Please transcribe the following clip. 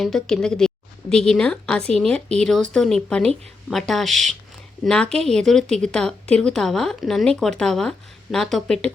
కిందకి దిగిన ఆ సీనియర్, ఈ రోజుతో నీ పని మటాష్. నాకే ఎదురు తిరుగుతావా? నన్నే కొడతావా? నాతో పెట్టు.